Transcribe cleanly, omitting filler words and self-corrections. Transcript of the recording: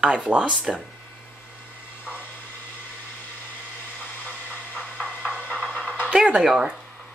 I've lost them. There they are.